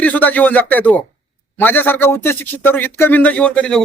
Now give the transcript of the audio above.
सुद्धा जीवन जगता येतो. माझ्यासारखा उच्च शिक्षित तरुण इतकं मिंद जीवन कधी जगू.